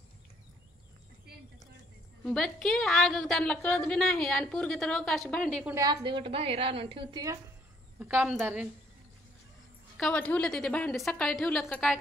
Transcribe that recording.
बघ की आग त्यांना कळत बी नाही. आणि पोरगी तर हो का अशी भांडी कुंडे अर्धे वट बाहेर आणून ठेवते कामदार. कवा ठेवले ते भांडे? सकाळी ठेवल्यात का काय?